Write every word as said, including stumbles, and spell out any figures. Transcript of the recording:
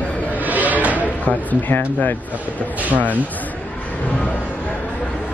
Got some handbags up at the front.